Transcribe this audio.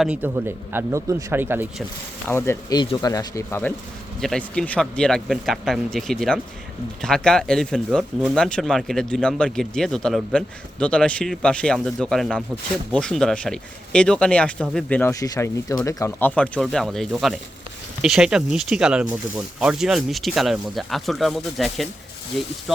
নিতে হলে আর নতুন শাড়ি কালেকশন আমাদের এই দোকানে আসলেই পাবেন। যেটা স্ক্রিনশট দিয়ে রাখবেন, কার্ডটা আমি দেখিয়ে দিলাম। ঢাকা এলিফেন্ট রোড, নূর ম্যানশন মার্কেটের 2 নম্বর গেট দিয়ে দোতলা উঠবেন। দোতলা সিঁড়ির পাশেই আমাদের দোকানের নাম হচ্ছে বসুন্ধরা শাড়ি। এই দোকানে আসতে হবে বেনারসি শাড়ি নিতে হলে, কারণ অফার চলবে আমাদের এই দোকানে। এই শাড়িটা মিষ্টি কালারের মধ্যে বোন, অরিজিনাল মিষ্টি কালারের মধ্যে। আঁচলটার মধ্যে দেখেন যে।